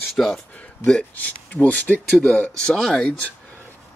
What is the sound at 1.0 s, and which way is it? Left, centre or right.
Speech, left.